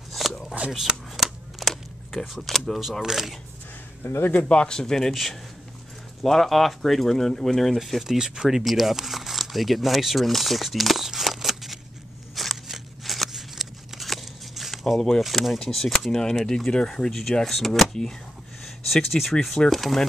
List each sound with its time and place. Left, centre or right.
0.1 s shuffling cards: centre
2.8 s speech: centre
4.0 s speech: left
4.5 s speech: centre
12.6 s a sound: centre
15.0 s speech: centre
17.1 s speech: centre